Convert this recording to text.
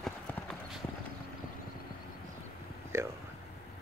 Yo.